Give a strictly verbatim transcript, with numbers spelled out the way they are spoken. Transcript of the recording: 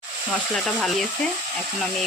মশলাটা ভালো দিয়েছে। এখন আমি।